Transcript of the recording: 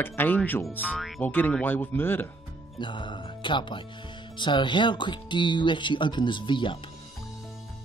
Angels while getting away with murder. Ah, ka pai. So how quick do you actually open this V up?